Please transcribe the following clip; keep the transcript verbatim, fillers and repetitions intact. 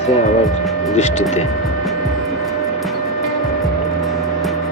আবার বৃষ্টিতে।